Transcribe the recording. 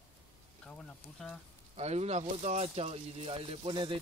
Cago en la puta. A ver una foto agachado y le pones de.